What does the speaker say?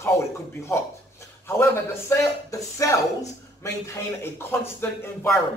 Cold, it could be hot. However, the cells maintain a constant environment.